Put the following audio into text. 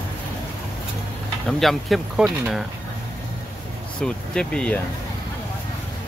น้ำยำเข้มข้นนะ สูตรเจ๊เบียร์